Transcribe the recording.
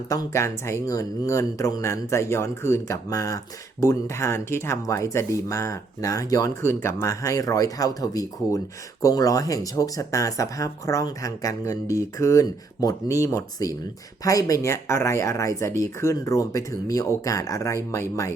ต้องการใช้เงินเงินตรงนั้นจะย้อนคืนกลับมา บุญทานที่ทำไว้จะดีมากนะ ย้อนคืนกลับมาให้ร้อยเท่าทวีคูณ กงล้อแห่งโชคชะตาสภาพคล่องทางการเงินดีขึ้น หมดหนี้หมดสินไพ่ใบเนี้ยอะไรอะไรจะดีขึ้นรวมไปถึงมีโอกาสอะไรใหม่